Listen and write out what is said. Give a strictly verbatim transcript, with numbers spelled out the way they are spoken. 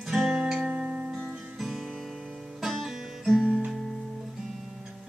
(no speech)